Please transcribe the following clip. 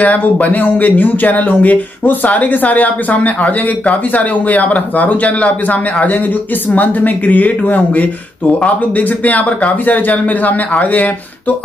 है वो बने होंगे, न्यू चैनल होंगे, वो सारे के सारे आपके सामने आ जाएंगे। काफी सारे होंगे, यहाँ पर हजारों चैनल आपके सामने आ जाएंगे जो इस मंथ में क्रिएट हुए होंगे। तो आप लोग देख सकते हैं यहाँ पर काफी सारे चैनल मेरे सामने आ गए हैं। तो